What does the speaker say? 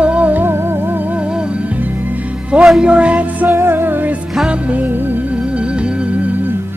For your answer is coming.